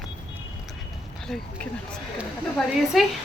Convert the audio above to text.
ভালোই কেনাকাটা। বাড়ি এসেই।